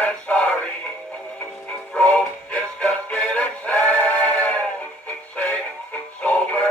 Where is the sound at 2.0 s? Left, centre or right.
Centre.